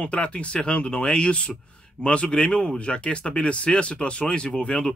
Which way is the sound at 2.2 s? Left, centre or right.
Left.